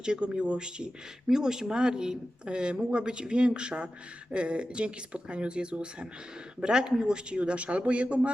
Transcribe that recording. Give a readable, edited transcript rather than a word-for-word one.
Jego miłości. Miłość Marii mogła być większa dzięki spotkaniu z Jezusem. Brak miłości Judasza albo jego